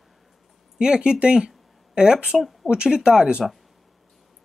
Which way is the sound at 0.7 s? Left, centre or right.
Right.